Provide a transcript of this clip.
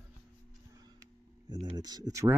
And then it's